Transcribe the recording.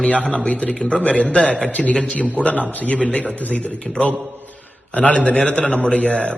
நாம் வைத்திருக்கின்றோம். வேற எந்த கட்சி நிகழ்ச்சியும் கூட நாம் செய்யவில்லை, ரத்து செய்திருக்கின்றோம். அதனால் இந்த நேரத்தில் நம்முடைய